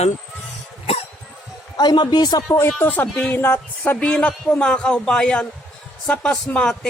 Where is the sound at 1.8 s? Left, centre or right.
Left.